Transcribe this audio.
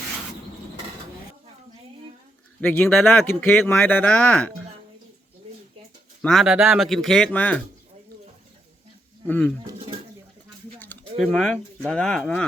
เด็กหญิงดาด้ากินเค้กไหมดาด้า มาดาด้ามากินเค้กมา กินไหมดาด้ามา